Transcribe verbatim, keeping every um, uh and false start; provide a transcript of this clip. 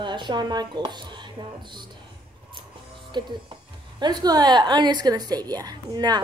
Uh, Shawn Michaels. Now just, just get the. I'm just gonna. I'm just gonna save ya. Now.